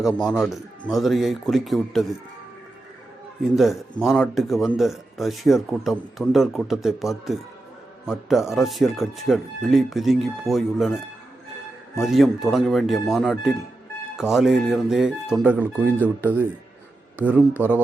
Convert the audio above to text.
மாநாடு மதுரையை குலுக்கிவிட்டது. இந்த மாநாட்டுக்கு வந்த ரசிகர் கூட்டம், தொண்டர் கூட்டத்தை பார்த்து மற்ற அரசியல் கட்சிகள் விழி பிதுங்கி போய் உள்ளன. மதியம் தொடங்க வேண்டிய மாநாட்டில் காலையில் இருந்தே தொண்டர்கள் குவிந்து விட்டது பெரும்.